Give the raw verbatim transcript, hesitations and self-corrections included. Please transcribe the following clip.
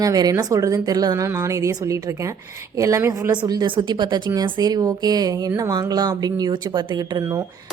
வேறு என்ன சொல்கிறதுன்னு தெரில, அதனால் நானும் இதையே சொல்லிகிட்டு இருக்கேன். எல்லாமே ஃபுல்லாக சொல்லி சுற்றி பார்த்தாச்சுங்க. சரி ஓகே, என்ன வாங்கலாம் அப்படின்னு யோசிச்சு பார்த்துக்கிட்டு இருந்தோம்.